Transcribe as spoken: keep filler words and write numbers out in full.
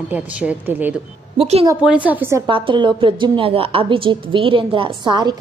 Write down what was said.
అంటే అతిశయోక్తి లేదు. ముఖ్యంగా పోలీస్ ఆఫీసర్ పాత్రలో ప్రద్యుమ్నగా అభిజిత్, వీరేంద్ర, సారిక.